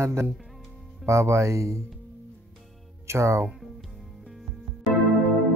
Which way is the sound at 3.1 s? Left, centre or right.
Right.